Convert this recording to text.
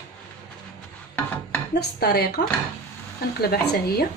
نفس الطريقة غنقلبها حتى هي.